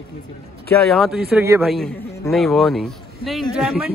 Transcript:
क्या यहाँ तो सिर्फ ये भाई हैं? नहीं वो नहीं। नहीं।